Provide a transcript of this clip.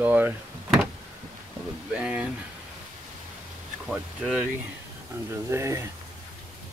Side of the van. It's quite dirty under there.